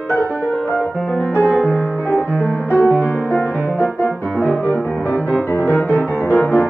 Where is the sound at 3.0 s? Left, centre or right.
Left.